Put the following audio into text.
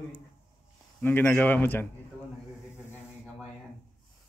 Anong ginagawa mo dyan? Ito, nagre-repair kami kamayan.